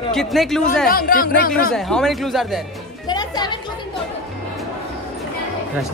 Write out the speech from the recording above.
कितने clues हैं? कितने clues हैं? How many clues are there? There are 7 clues in total.